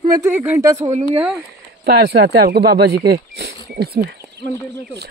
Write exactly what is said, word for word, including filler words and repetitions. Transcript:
मैं तो एक घंटा सो लूँ यहाँ। पैर सुलाते हैं आपको बाबा जी के इसमें। मंदिर में सो।